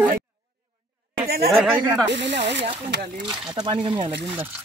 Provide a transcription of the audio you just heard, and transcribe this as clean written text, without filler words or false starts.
आता पाणी कमी आलं बिंदास.